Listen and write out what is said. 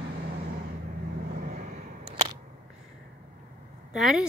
That is.